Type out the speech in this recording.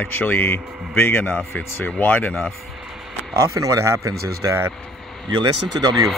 Actually big enough, it's wide enough. Often what happens is that you listen to